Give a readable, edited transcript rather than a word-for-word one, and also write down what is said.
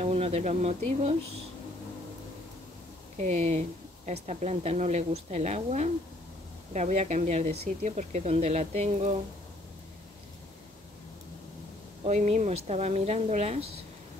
Uno de los motivos que a esta planta no le gusta el agua. La voy a cambiar de sitio porque donde la tengo, hoy mismo estaba mirándolas.